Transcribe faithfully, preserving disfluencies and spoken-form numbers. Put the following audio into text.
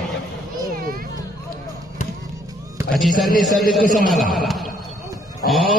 अच्छी service, service को संभाला और।